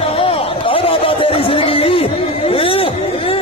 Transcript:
آ بابا تیری زندگی۔